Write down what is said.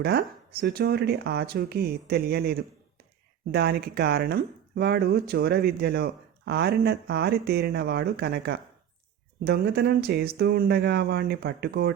సుచోరుడి ఆచూకీ తెలియలేదు. దానికి కారణం వాడు చోర విద్యలో ఆరితేరినవాడు కనుక. దొంగతనం చేస్తూ ఉండగా వాణ్ణి పట్టుకోవటం.